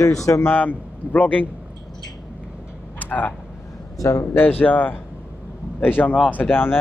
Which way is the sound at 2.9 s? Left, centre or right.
Left.